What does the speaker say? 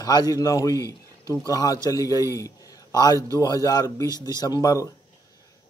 हाजिर न हुई, तू कहाँ चली गई। आज 2020 दिसंबर।